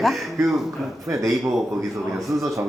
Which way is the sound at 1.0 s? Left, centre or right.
Right.